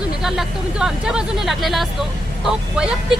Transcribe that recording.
निकाल लागतो, जो आमच्या बाजूने लागलेला असतो तो वैयक्तिक.